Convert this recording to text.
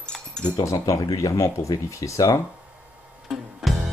De temps en temps, régulièrement, pour vérifier ça.